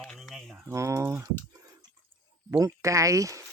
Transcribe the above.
อ๋อ บงไก่